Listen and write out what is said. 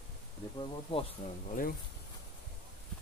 Depois eu vou te mostrando, valeu?